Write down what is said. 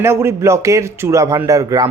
ময়নাগুড়ি ব্লকের চূড়াভান্ডার গ্রাম।